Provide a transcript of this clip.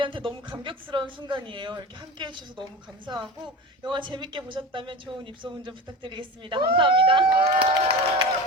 저희한테 너무 감격스러운 순간이에요. 이렇게 함께 해주셔서 너무 감사하고 영화 재밌게 보셨다면 좋은 입소문 좀 부탁드리겠습니다. 감사합니다.